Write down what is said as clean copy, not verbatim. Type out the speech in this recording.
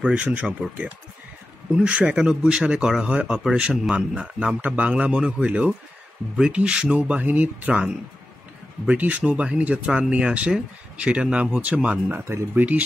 Operation সম্পর্কে। 1991 সালে করা হয় অপারেশন মান্না। নামটা বাংলা মনে হইলেও ব্রিটিশ নৌবাহিনীর ত্রাণ, ব্রিটিশ নৌবাহিনী যে ত্রাণ নিয়ে আসে সেটার নাম হচ্ছে মান্না। তাহলে ব্রিটিশ